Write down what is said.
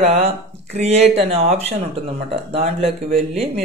Create అనే option ఉంటుందన్నమాట. దాంట్లోకి వెళ్ళి మీరు